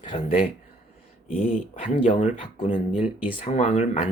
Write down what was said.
그런데 이 환경을 바꾸는 일, 이 상황을